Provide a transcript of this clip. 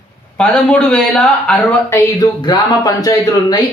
13,065 గ్రామ పంచాయతీలు ఉన్నాయి.